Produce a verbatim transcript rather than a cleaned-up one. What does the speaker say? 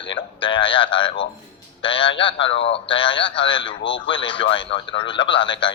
လေနော်ဒဏ်ရာရထားတယ်ပေါ့။ဒဏ်ရာရထားတော့ဒဏ်ရာရထားတဲ့လူကိုပွင့်လင်းပြောရရင်တော့ကျွန်တော်တို့လက်ပလာနဲ့ကင်